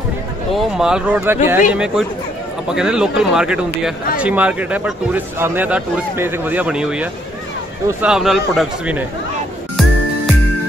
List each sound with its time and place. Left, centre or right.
0.6 s speech: centre